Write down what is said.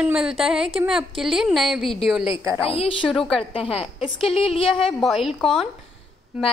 मिलता है कि मैं आपके लिए नए वीडियो लेकर आऊँ। आइए शुरू करते हैं। इसके लिए लिया है बॉयल कॉर्न।